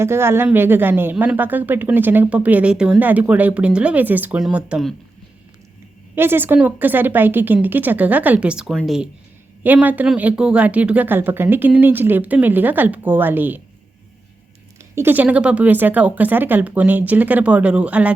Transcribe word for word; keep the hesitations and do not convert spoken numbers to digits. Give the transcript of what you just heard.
చక్కగా అల్లం వేగగానే మనం పక్కకు పెట్టుకున్న శనగపప్పు ఏదైతే ఉందో అది కూడా ఇప్పుడు ఇందులో వేసేసుకోండి. మొత్తం వేసేసుకొని ఒక్కసారి పైకి కిందికి చక్కగా కలిపేసుకోండి. ఏమాత్రం ఎక్కువగా అటు ఇటుగా కలపకండి, కింది నుంచి లేపుతూ మెల్లిగా కలుపుకోవాలి. ఇక శనగపప్పు వేసాక ఒక్కసారి కలుపుకొని జీలకర్ర పౌడరు అలాగే.